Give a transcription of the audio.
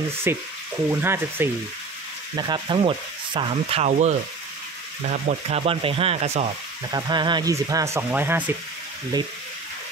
10 คูณ 54 นะครับ ทั้งหมด 3 tower นะครับ หมดคาร์บอนไป 5 กระสอบนะครับ 5 5 25 250 ลิตร